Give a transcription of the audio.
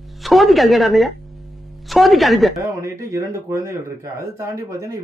சோதிக்காதீங்க, சோதிக்காதீங்க. கல்யாணம் பண்ணிட்டு 2 குழந்தைகள் இருக்கு. அதை தாண்டி பார்த்தீங்கன்னா.